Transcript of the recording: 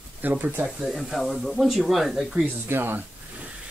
It'll protect the impeller, but once you run it, that grease is gone.